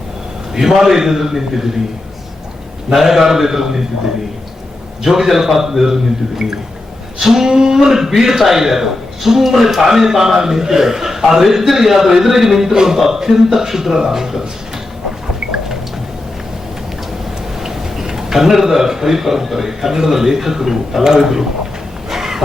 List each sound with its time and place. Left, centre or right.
0.5 s a man's voice: centre
2.9 s a man's voice: centre
5.0 s a man's voice: centre
7.2 s a man's voice: centre
17.6 s a man's voice: centre
22.1 s a sound: centre